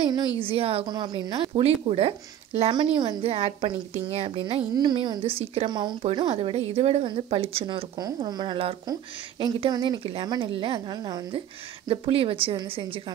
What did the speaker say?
இன்னும் ஈஸியாக ஆகணும் அப்படின்னா புளி கூட லெமனையும் வந்து ஆட் பண்ணிக்கிட்டீங்க அப்படின்னா இன்னுமே வந்து சீக்கிரமாகவும் போயிடும். அதை விட இதை விட வந்து பளிச்சுன்னு இருக்கும், ரொம்ப நல்லாயிருக்கும். என்கிட்ட வந்து எனக்கு லெமன் இல்லை, அதனால் நான் வந்து இந்த புளியை வச்சு வந்து செஞ்சு.